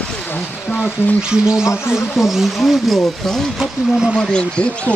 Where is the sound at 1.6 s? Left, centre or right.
Left.